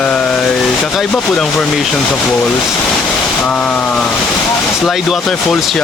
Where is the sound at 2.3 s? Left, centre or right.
Centre.